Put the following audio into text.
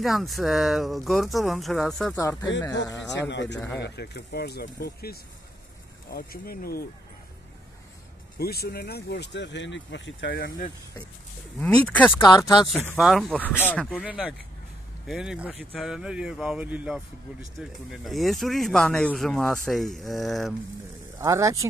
Իրանց գործը ոնց որ ասած արդեն արվել է, հա։ Երեխեքը պարզ է, փոքրից աճում են ու հույս ունենանք, որ ստեղ Հենրիկ Մխիթարյաններ։ Միտքս կարդացիք, պարոն Պողոսյան։ Կունենանք Հենրիկ Մխիթարյաններ եւ ավելի լավ ֆուտբոլիստներ կունենանք։ Ես ուրիշ բան էի ուզում ասեի։ Առաջին։